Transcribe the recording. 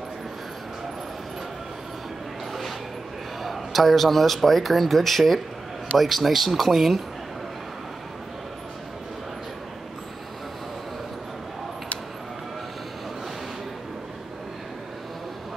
Tires on this bike are in good shape. Bike's nice and clean.